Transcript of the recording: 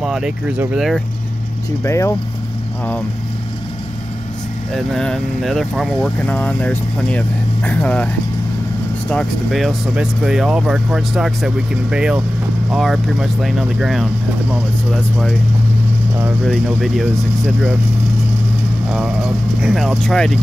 Odd acres over there to bale. And then the other farm we're working on, there's plenty of stalks to bale. So basically all of our corn stalks that we can bale are pretty much laying on the ground at the moment. So that's why really no videos, etc. I'll try to